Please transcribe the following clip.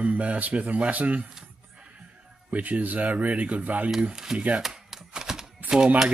Smith & Wesson, which is really good value. You get 4